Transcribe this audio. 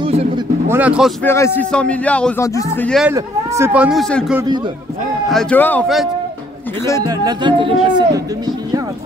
Nous, c'est le Covid. On a transféré 600 milliards aux industriels, c'est pas nous, c'est le Covid. Ah, tu vois, en fait, La date, elle est passée de 2000 milliards à